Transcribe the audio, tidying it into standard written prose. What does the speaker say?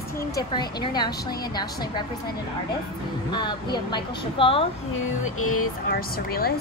16 different internationally and nationally represented artists. We have Michael Cheval, who is our surrealist.